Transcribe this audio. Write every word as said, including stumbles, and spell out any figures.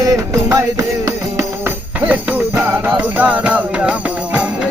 তোমায় দেখবো, একটু দাঁড়াও দাঁড়াও ইয়া মুহাম্মদ।